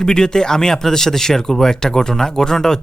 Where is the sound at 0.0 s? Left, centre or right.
Centre.